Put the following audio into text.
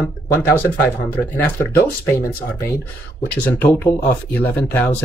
1,500. And after those payments are made, which is in total of 11,000.